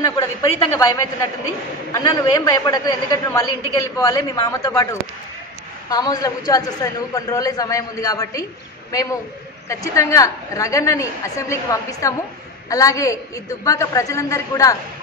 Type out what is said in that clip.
కూడా విపరీతంగా భయమవుతున్నట్టుంది. అన్న నువ్వేం భయపడకు, ఎందుకంటే నువ్వు మళ్ళీ ఇంటికి వెళ్ళిపోవాలి, మీ మామతో పాటు ఫామ్ హౌస్లో కూర్చోవాల్సి వస్తుంది, నువ్వు కొన్ని రోజులే సమయం ఉంది కాబట్టి మేము ఖచ్చితంగా రగన్నని అసెంబ్లీకి పంపిస్తాము. అలాగే ఈ దుబ్బాక ప్రజలందరికీ కూడా